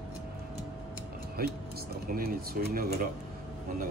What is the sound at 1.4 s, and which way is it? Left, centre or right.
Speech, right.